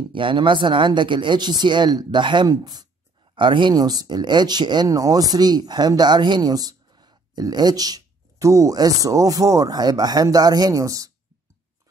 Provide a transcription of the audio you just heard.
يعني مثلا عندك ال HCl ده حمض أرهينيوس، ال HNO3 حمض أرهينيوس، ال H2SO4 هيبقى حمض أرهينيوس.